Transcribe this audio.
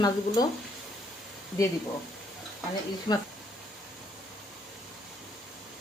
মাছগুলো দিয়ে দিব, মানে ইলিশ মাছ।